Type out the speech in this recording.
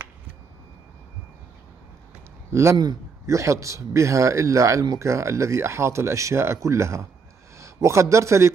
لم يحط بها إلا علمك الذي أحاط الأشياء كلها، وقدرت.